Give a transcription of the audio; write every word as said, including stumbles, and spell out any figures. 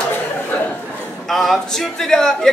A v čem teda, jak